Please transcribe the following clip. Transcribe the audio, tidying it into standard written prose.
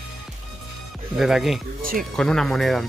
Desde aquí. Sí. Con una moneda.